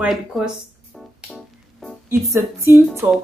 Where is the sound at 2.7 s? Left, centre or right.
Right.